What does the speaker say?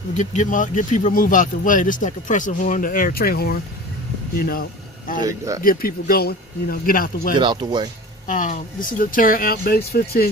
Get people to move out the way. This that compressor horn, the air train horn. You know, get people going. You know, get out the way. Get out the way. This is the Taramps Bass 15.